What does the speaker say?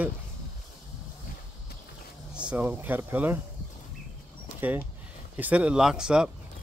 So Caterpillar. Okay. He said it locks up.